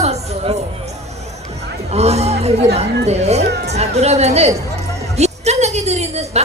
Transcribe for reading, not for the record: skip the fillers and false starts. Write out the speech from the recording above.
남았어요. 아, 이게 많은데. 자, 그러면은 맛깔나게 드리는.